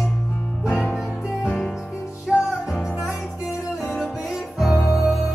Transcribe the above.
When the days get short and the nights get a little bit far.